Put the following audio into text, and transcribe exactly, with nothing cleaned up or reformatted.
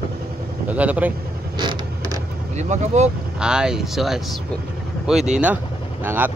Daghan na pre. Lima ka buk. Ay, so ay, pwede na. Nangako.